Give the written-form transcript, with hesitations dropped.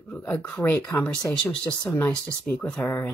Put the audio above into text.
A great conversation. It was just so nice to speak with her.